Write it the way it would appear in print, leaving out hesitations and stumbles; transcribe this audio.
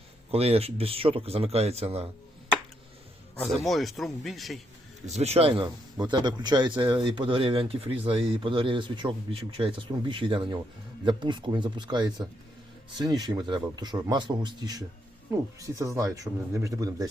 Коли я без щоток, замикається на. А зимою струм більший. Звичайно, бо в тебе включається і подогрів антифріза, і подогрів свічок, більше включається, струм більше йде на нього. Для пуску він запускається сильніше йому треба, тому що масло густіше. Ну, всі це знають, що ми ж не будемо.